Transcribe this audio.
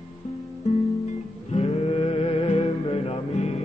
Ven, ven a mí.